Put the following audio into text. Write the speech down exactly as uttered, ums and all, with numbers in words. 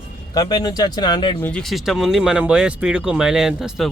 Company నుంచి వచ్చిన Android music system ఉంది. మనం పోయే స్పీడ్కు మైలేజ్ ఎంత వస్తుందో.